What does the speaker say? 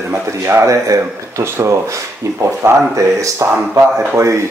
Materiale è piuttosto importante, stampa e poi.